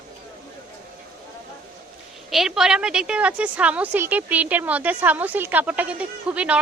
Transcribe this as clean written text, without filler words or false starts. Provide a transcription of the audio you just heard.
এরপরে আমরা দেখতে পাচ্ছি সামু সিল্কের প্রিন্টের মধ্যে। সামু সিল্ক কাপড়টা কিন্তু খুবই নরম।